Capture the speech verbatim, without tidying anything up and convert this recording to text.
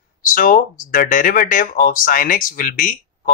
So the derivative of sin x will be